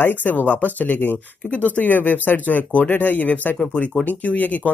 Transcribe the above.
Likes है वो वापस चले गई, क्योंकि दोस्तों ये वेबसाइट जो है कोडेड है, ये वेबसाइट में पूरी कोडिंग की हुई है कि कौन।